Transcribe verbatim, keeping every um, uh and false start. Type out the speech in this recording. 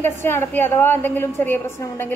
Test നടത്തി അഥവാ എന്തെങ്കിലും ചെറിയ പ്രശ്നമുണ്ടെങ്കിൽ.